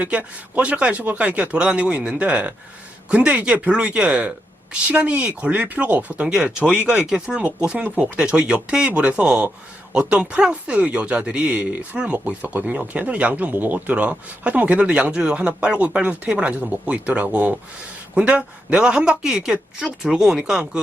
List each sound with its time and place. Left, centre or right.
0.0 s a man's voice: centre
6.2 s a man's voice: centre